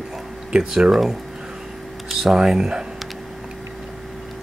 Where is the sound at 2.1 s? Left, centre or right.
Centre.